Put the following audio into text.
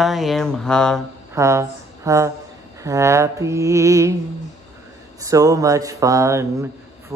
I am ha, ha, ha, happy. So much fun.